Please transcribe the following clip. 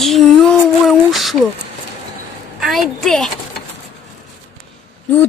I ovo je ušlo. Ajde. Ljudi.